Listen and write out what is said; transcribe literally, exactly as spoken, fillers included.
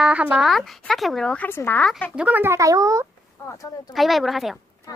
한번 시작해 보도록 하겠습니다. 누구 먼저 할까요? 어, 저는 좀 가위바위보로 하세요.